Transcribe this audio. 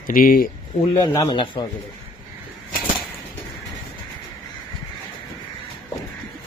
এটি উড়লে নামে না সহজে।